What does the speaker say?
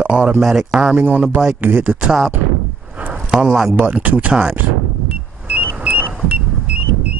Automatic arming on the bike, you hit the top unlock button 2 times.